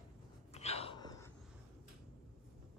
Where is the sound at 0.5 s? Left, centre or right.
Centre.